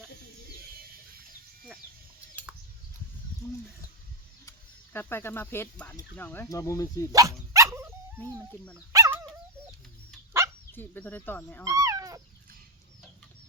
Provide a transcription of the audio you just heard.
กัดไปกัดมาเผ็ดบาดนี่พี่น้องเอ้ย น่าบ่แม่นซีน นี่มันกินมาละ ที่เป็นตัวได้ตอนไหมเอาให้